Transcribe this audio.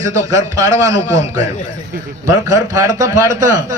તો ઘર ફાડવાનું કામ કર્યું. ઘર ફાડતા ફાડતા.